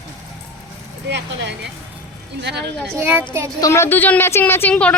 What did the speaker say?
তোমরা দুজন matching matching পড়ো।